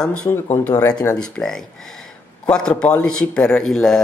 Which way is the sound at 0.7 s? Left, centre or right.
Left.